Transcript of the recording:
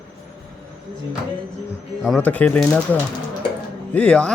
আমরা তো খেলি না তো। এই।